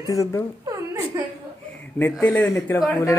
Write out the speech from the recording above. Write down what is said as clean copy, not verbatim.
చూద్దాం. నెత్తి లేదు, నెత్తిలో పూలే.